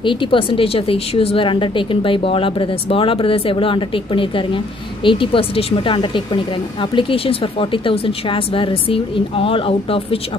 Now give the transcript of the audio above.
80% of the issues were undertaken by Bala Brothers. Bala Brothers எவ்வளோ undertake பண்ணியிருக்காருங்க? 80% மட்டும் undertake பண்ணிக்கிறாங்க. Applications for 40,000 shares were received in all, out of which.